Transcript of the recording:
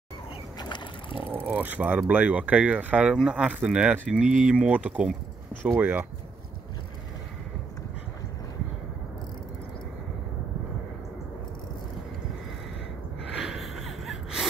Oh, zware blij hoor. Kijk, ga hem naar achter, hè, als hij niet in je motor komt. Zo ja.